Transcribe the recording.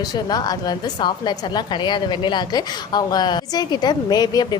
விஷயம் தான். அது வந்து சாஃப்ட் நேச்சர்லாம் கிடையாது வெண்ணிலாவுக்கு. அவங்க விஜய் கிட்ட மேபி அப்படி.